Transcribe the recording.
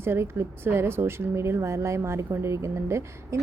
ചെറിയ ക്ലിപ്സ് വരെ സോഷ്യൽ മീഡിയയിൽ വൈറലായി മാറിക്കൊണ്ടിരിക്കുന്നുണ്ട്.